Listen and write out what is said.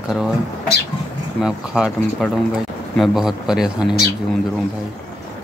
करो। मैं अब खाट में पड़ा हूँ भाई, मैं बहुत परेशानी में जूझ रहा हूँ भाई।